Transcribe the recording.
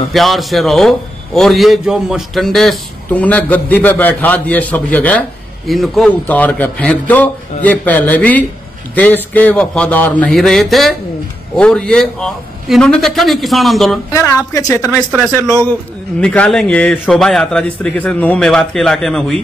प्यार से रहो। और ये जो मुस्टंडे तुमने गद्दी पे बैठा दिए सब जगह, इनको उतार के फेंक दो। ये पहले भी देश के वफादार नहीं रहे थे और ये इन्होंने देखा नहीं किसान आंदोलन। अगर आपके क्षेत्र में इस तरह से लोग निकालेंगे शोभा यात्रा, जिस तरीके से नूह मेवात के इलाके में हुई।